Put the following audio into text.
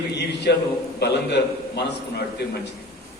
ఈ విషయాలు బలంగా మనసుకు నాటితే మంచిది.